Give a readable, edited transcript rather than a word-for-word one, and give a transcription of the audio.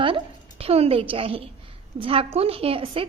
ठेवून द्यायचे आहे. झाकून हे असे.